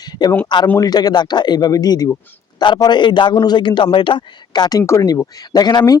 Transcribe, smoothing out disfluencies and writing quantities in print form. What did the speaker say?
এবং আরমুলিটাকে দাগটা এইভাবে দিয়ে দিব। তারপরে এই দাগ অনুযায়ী কিন্তু আমরা এটা কাটিং করে নিব। দেখেন আমি